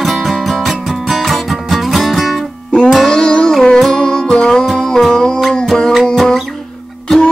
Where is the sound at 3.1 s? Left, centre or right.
Left.